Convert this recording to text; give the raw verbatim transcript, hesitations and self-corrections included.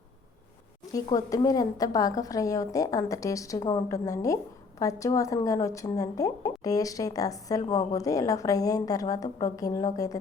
ఈ కొత్తిమీర ఎంత బాగా ఫ్రై అవుతే అంత టేస్టీగా ఉంటుందండి. పచ్చి వాసన కానీ వచ్చిందంటే టేస్ట్ అయితే అస్సలు బాగోదు. ఇలా ఫ్రై అయిన తర్వాత ఇప్పుడు గిన్నెలోకి అయితే.